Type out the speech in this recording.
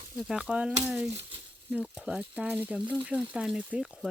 Cov kav qos no nws qhuav tas, nws cov nplooj ntsoog tas nws pib qhuav.